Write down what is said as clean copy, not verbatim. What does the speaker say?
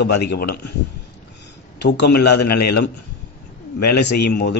பாதிக்கப்படும். தூக்கம் இல்லாத நிலையிலும் வேலை செய்யும் போது.